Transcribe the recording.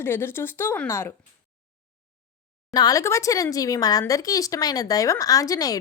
ఎదురు చూస్తూ ఉన్నారు. నాలుగవ చిరంజీవి మనందరికీ ఇష్టమైన దైవం ఆంజనేయుడు.